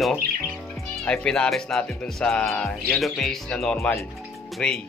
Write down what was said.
Ay pinares natin dun sa yellow face na normal, gray.